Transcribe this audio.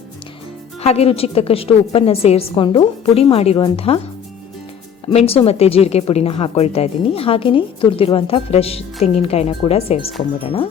ಹಾಗೆ ರುಚಿಗೆ ತಕ್ಕಷ್ಟು ಉಪ್ಪನ್ನು ಸೇರಿಸ್ಕೊಂಡು ಪುಡಿ ಮಾಡಿರುವಂಥ ಮೆಣಸು ಮತ್ತು ಜೀರಿಗೆ ಪುಡಿನ ಹಾಕ್ಕೊಳ್ತಾ ಇದ್ದೀನಿ. ಹಾಗೆಯೇ ತುರಿದಿರುವಂಥ ಫ್ರೆಶ್ ತೆಂಗಿನಕಾಯಿನ ಕೂಡ ಸೇರಿಸ್ಕೊಂಬಿಡೋಣ.